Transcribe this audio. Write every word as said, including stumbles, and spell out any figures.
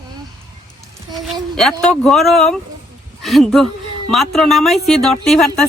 এত গরম, মাত্র নামাইছি, ধরতেই পারতাছি।